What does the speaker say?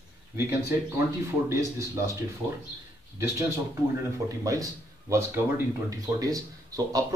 We can say 24 days this lasted for. Distance of 240 miles was covered in 24 days. So.